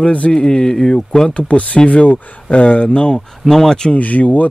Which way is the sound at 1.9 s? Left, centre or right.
Left.